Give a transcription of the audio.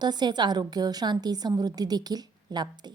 तसेच आरोग्य, शांती, समृद्धी देखील लाभते.